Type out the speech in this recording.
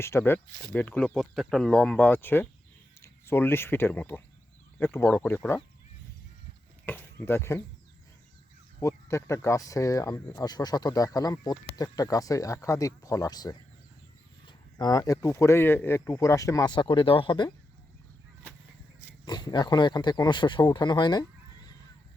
20টা বেডগুলো প্রত্যেকটা লম্বা আছে 40 ফিটের মতো, একটু বড় করে করা। দেখেন প্রত্যেকটা গাছে, আর শসা তো দেখালাম, প্রত্যেকটা গাছে একাধিক ফল আসছে। একটু উপরে আসলে মাচা করে দেওয়া হবে। এখনও এখান থেকে কোনো শসা উঠানো হয় নাই।